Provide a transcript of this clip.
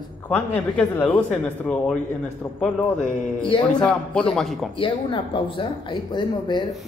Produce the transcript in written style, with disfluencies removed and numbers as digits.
Juan Enríquez de la Luz en nuestro pueblo de Orizaba, pueblo mágico. Y hago una pausa, ahí podemos ver.